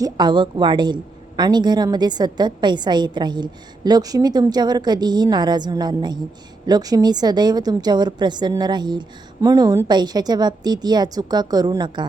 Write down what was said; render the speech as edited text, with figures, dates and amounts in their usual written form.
आवक वाढेल आणि घरामध्ये सतत पैसा येत राहील. लक्ष्मी तुमच्यावर कधीही नाराज होणार नाही. लक्ष्मी सदैव तुमच्यावर प्रसन्न राहील. म्हणून पैशाच्या बाबतीत या चुका करू नका.